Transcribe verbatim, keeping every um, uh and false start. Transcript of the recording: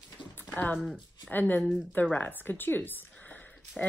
Um, and then the rats could choose.